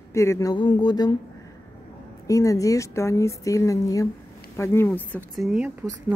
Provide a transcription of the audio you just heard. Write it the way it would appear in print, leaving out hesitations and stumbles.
перед Новым годом. И надеюсь, что они сильно не поднимутся в цене после.